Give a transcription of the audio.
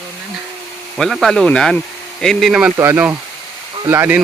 Walang talunan. Eh, hindi naman to ano. Lanin.